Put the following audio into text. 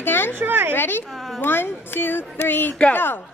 Again? Sure. Ready? 1, 2, 3, go.